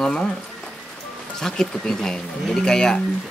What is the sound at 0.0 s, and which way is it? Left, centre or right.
Speech, centre.